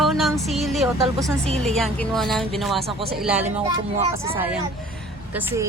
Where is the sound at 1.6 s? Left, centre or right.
Centre.